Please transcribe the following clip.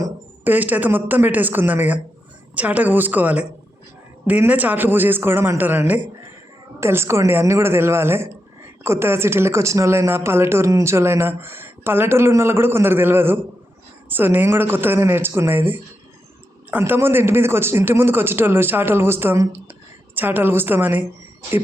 Paste అయితే మొత్తం పెట్టేసుకుందాం. ఇక చాటకు పూసుకోవాలి. దీన్నే చాట్లు పూసేసుకోవడం అంటారండి. తెలుసుకోండి, అన్నీ కూడా తెలవాలి. కొత్తగా సిటీలకు వచ్చిన వాళ్ళైనా, పల్లెటూరు నుంచి వాళ్ళైనా, పల్లెటూరులో ఉన్న వాళ్ళకి కూడా కొందరు తెలియదు. సో నేను కూడా కొత్తగానే నేర్చుకున్నా ఇది. అంతకుముందు ఇంటి ముందుకు వచ్చేటోళ్ళు చాటలు పూస్తాం చాటలు పూస్తామని.